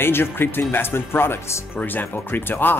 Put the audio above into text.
Range of crypto investment products, for example, CryptoEye.